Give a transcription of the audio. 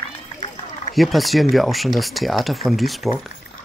Hier passieren wir auch schon das Theater von Duisburg.